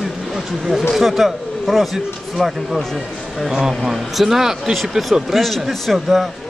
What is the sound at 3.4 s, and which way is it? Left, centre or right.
Speech, centre.